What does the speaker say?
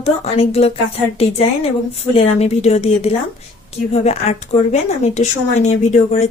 তো অনেকগুলো কাঁথার ডিজাইন এবং ফুলের আমি ভিডিও দিয়ে দিলাম, কিভাবে আর্ট করবেন। আমি একটু সময় নিয়ে ভিডিও করে।